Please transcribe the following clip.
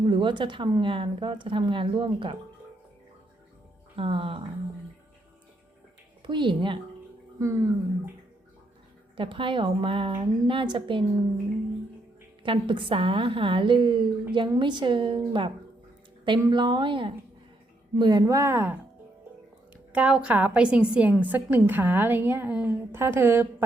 หรือว่าจะทำงานก็จะทำงานร่วมกับ ผู้หญิงอะ่ะ แต่ไพ่ออกมาน่าจะเป็นการปรึกษาหารือยังไม่เชิงแบบ เต็มร้อยอะ่ะ เหมือนว่า ก้าวขาไปเสี่ยงๆสักหนึ่งขาอะไรเงี้ยถ้าเธอป